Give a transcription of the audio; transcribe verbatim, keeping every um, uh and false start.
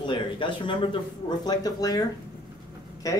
Layer. You guys remember the reflective layer? Okay.